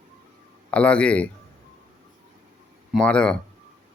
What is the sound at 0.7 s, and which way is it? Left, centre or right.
Speech, centre.